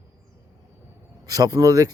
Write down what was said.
স্বপ্ন।